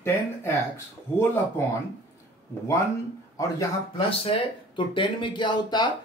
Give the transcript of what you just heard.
10x whole upon 1, और यहां plus है तो 10 में क्या होता?